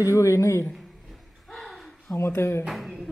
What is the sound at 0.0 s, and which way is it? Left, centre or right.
Speech, left.